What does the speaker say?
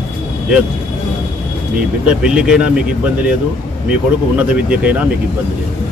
లేదు. మీ బిడ్డ పెళ్లికైనా మీకు ఇబ్బంది లేదు, మీ కొడుకు ఉన్నత విద్యకైనా మీకు ఇబ్బంది లేదు.